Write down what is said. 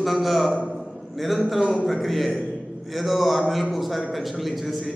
విధంగా నిరంతరం ప్రక్రియ, ఏదో 6 నెలలకు ఒకసారి పెన్షన్లు ఇచ్చేసి.